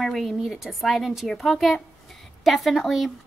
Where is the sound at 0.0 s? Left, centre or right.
Centre.